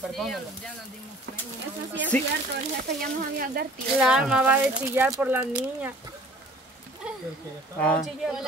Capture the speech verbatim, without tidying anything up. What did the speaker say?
Eso sí es cierto, el jefe ya nos había advertido. La alma va de chillar por la niña. Ah.